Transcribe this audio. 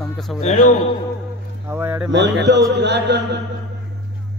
ତମକେ ସବୁ। ଏଣୁ ଆଉ ଇଆଡ଼େ ମଞ୍ଚ ଉଦ୍ଘାଟନ।